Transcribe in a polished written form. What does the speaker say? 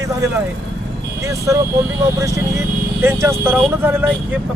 झालेलं आहे. ते सर्व कॉम्बिंग ऑपरेशन ही त्यांच्या स्तरावरून झालेलं आहे. हे.